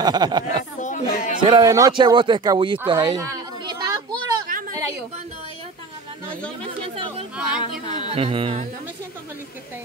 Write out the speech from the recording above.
Si era de noche, vos te escabulliste ahí. Si estaba oscuro, era yo. Cuando ellos están hablando, yo me siento algo el cuarto. Yo me siento feliz que esté.